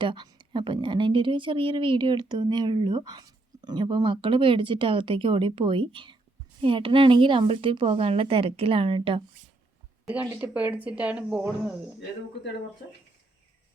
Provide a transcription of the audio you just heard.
കേട്ടോ. അപ്പോൾ ഞാൻ അതിന്റെ ഒരു ചെറിയൊരു വീഡിയോ എടുത്തു എന്നേ ഉള്ളൂ. അപ്പോൾ മക്കൾ പേടിച്ചിട്ട് അകത്തേക്ക് ഓടിപ്പോയി. ഏട്ടനാണെങ്കിൽ അമ്പലത്തിൽ പോകാനുള്ള തിരക്കിലാണ് കേട്ടോ. ഇത് കണ്ടിട്ട് പേടിച്ചിട്ടാണ് ഓടുന്നത്. ഏത് ബുക്ക്? കുറച്ച്.